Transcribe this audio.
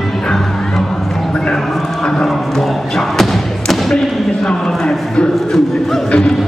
Bring some of that good to.